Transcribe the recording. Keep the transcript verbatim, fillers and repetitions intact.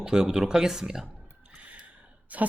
구해보도록 하겠습니다.